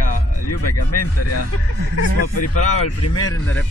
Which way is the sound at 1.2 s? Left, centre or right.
Left.